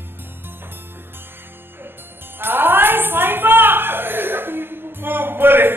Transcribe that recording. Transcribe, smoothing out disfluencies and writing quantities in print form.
आय सायबा. बरें.